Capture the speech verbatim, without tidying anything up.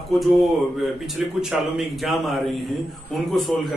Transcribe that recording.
आपको जो पिछले कुछ सालों में एग्जाम आ रहे हैं उनको सोल्व।